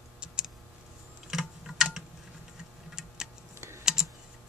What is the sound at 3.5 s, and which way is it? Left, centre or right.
Typing, right.